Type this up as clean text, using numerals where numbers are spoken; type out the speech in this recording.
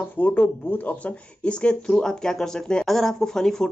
Photo booth option, इसके through आप क्या कर सकते हैं, अगर आपको फनी फोटो।